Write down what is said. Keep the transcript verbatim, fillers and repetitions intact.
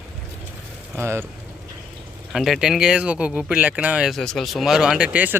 ఆరు. అంటే ten kgs ఒక గుప్పిడి లెక్కన వేసేసుకోవాలి సుమారు. అంటే టేస్ట్.